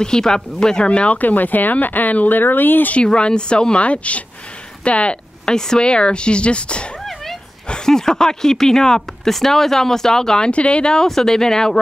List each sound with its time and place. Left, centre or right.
0.0 s speech: centre
0.8 s speech: left
1.2 s speech: left
3.1 s speech: centre
10.5 s speech: left